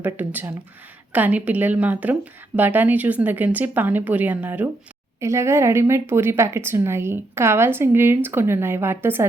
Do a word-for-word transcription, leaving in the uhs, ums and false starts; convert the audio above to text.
పెట్టి ఉంచాను. కానీ పిల్లలు మాత్రం బఠానీ చూసిన దగ్గర నుంచి పానీపూరి అన్నారు. ఇలాగా రెడీమేడ్ పూరీ ప్యాకెట్స్ ఉన్నాయి. కావాల్సిన ఇంగ్రీడియంట్స్ కొన్ని ఉన్నాయి, వాటితో.